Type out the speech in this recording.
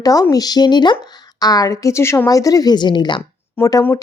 মিশিয়ে নিলাম আর কিছু সময় ধরে ভেজে নিলাম। মোটামুটি।